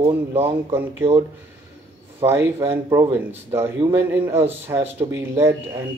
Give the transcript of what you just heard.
Own long conquered fief and province. The human in us has to be led and